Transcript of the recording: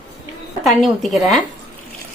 தண்ணி ஊற்றிக்கிறேன்.